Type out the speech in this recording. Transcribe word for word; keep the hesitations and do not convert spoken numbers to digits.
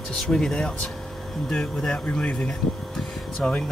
To swing it out and do it without removing it. So I think